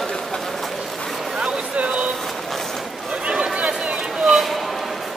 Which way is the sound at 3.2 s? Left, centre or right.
Right.